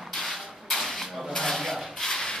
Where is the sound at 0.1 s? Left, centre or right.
Centre.